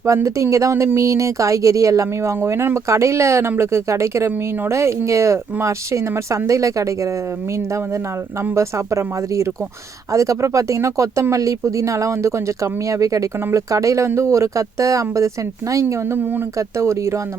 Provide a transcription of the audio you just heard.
வந்துட்டு இங்கே தான் வந்து மீன், காய்கறி எல்லாமே வாங்குவோம். ஏன்னா நம்ம கடையில் நம்மளுக்கு கிடைக்கிற மீனோட இங்கே இந்த மாதிரி சந்தையில் கிடைக்கிற மீன் தான் வந்து நம்ம சாப்பிட்ற மாதிரி இருக்கும். அதுக்கப்புறம் பார்த்திங்கன்னா கொத்தமல்லி, புதினாலாம் வந்து கொஞ்சம் கம்மியாகவே கிடைக்கும். நம்மளுக்கு கடையில் வந்து ஒரு கத்தை 50 சென்ட்னா இங்கே வந்து 3 கத்தை 1 யூரோ அந்த.